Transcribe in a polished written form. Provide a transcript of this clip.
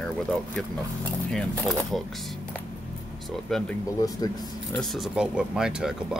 Without getting a handful of hooks. So at Bending Balistics, this is about what my tackle box